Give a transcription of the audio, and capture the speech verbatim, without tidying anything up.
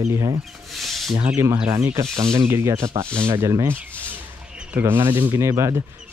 है। यहाँ की महारानी का कंगन गिर गया था गंगा जल में, तो गंगा नदी में गिरने के बाद।